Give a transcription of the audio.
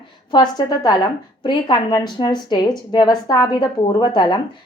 ഫസ്റ്റത്തെ തലം pre conventional stage, വ്യവസ്ഥാപിത പൂർവ്വതലം.